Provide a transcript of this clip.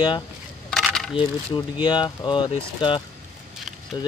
ये भी टूट गया और इसका।